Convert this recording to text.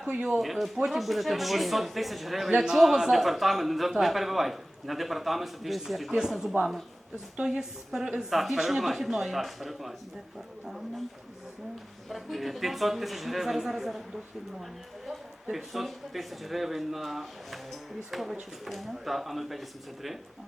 Дякую, потім будете говорити. 600 тисяч гривень Для чого на департамент, не Так. перебивайте, на департамент стратегічних Десь як тисне зубами. То є Так, збільшення перевиконання. дохідної. Так, перевиконання. Департамент з 500 тисяч гривень. Зараз, зараз, зараз, дохідної. 500 тисяч гривень на Військова частина. та А0583.